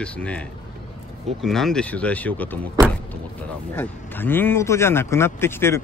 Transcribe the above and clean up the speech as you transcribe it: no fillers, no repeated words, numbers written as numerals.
ですね、僕なんで取材しようかと思ったら、もう他人事じゃなくなってきてる。